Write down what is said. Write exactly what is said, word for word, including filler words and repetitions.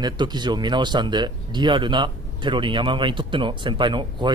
ネット記事を見直したんで、リアルなペロリン山岡にとっての先輩のご。